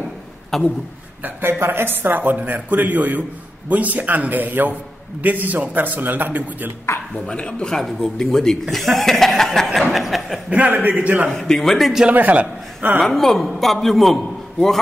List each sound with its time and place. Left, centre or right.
0.5 s speech: centre
1.2 s speech: right
7.2 s a man's voice: centre
10.5 s speech: right
11.2 s a man's voice: centre
12.1 s a man's voice: right
13.0 s a man's voice: centre